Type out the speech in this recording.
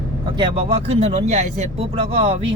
เถ้าแก่บอกว่าขึ้นถนนใหญ่เสร็จปุ๊บแล้วก็วิ่ง